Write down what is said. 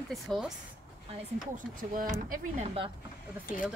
This horse, and it's important to worm every member of the field.